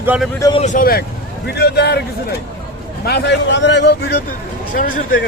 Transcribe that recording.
গানের ভিডিও বলো সব এক, ভিডিও দেওয়ার কিছু নাই। মাছ আইবো, বাজার আইবো, ভিডিও সরাসরি দেখে।